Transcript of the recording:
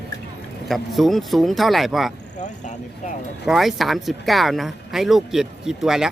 ครับสูงเท่าไหร่พ่อ 139 139นะ ให้ลูกกี่ตัวแล้ว